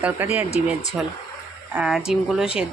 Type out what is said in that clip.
তরকারি আর ডিমের ঝোল। ডিমগুলো সেদ্ধ।